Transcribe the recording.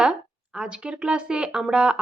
আজকের ক্লাসে আমরা